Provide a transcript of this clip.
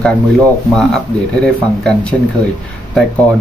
การมวยโลกมาอัปเดตให้ได้ฟังกันเช่นเคย แต่ก่อน